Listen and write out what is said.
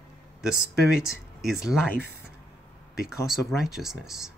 The Spirit is life because of righteousness.